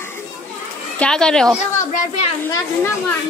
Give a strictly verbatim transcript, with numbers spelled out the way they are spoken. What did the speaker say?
क्या कर रहे हो?